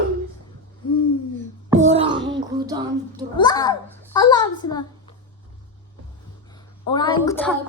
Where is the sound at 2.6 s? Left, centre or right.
Centre.